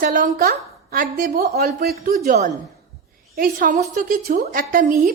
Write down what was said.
লঙ্কা আর দেব অল্প একটু জল। এই সমস্ত কিছু একটা মিহি